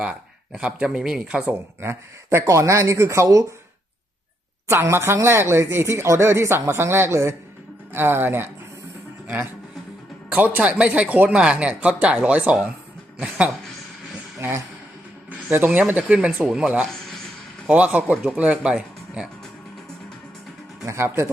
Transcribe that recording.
าทนะครับ จะไม่มีค่าส่งนะ แต่ก่อนหน้านี้คือเขา สั่งมาครั้งแรกเลยไอ้ที่ออเดอร์ที่สั่งมาครั้งแรกเลย เนี่ย นะ เขาใช้ไม่ใช้โค้ดมาเนี่ยเขาจ่าย102นะครับ นะ แต่ตรงนี้มันจะขึ้นเป็นศูนย์หมดแล้ว เพราะว่าเขากดยกเลิกไปเนี่ย นะครับแต่